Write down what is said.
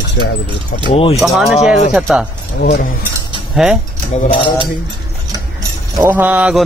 ओ कहाँ ना शहर को छत्ता और है नजर आ रहा है। ओ हाँ।